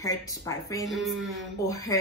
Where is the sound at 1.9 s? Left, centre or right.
Centre.